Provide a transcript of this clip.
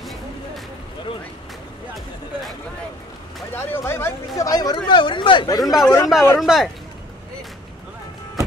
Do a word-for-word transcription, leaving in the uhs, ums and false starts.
भाई जा रहे हो भाई, भाई पीछे भाई, वरुण भाई, वरुण भाई, वरुण भाई, वरुण भाई, वरुण भाई।